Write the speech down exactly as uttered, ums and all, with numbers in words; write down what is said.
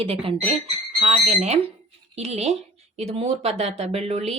ಇದೆ ಕಣ್ರಿ. ಹಾಗೆಯೇ ಇಲ್ಲಿ ಇದು ಮೂರು ಪದಾರ್ಥ, ಬೆಳ್ಳುಳ್ಳಿ.